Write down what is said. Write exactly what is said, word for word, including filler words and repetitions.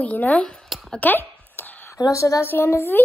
You know? Okay? And also that's the end of the video.